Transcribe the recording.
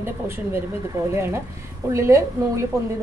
Portion വരുമ്പോൾ ഇതുപോലെയാണ്. ഉള്ളിൽ നൂല് പൊന്തി.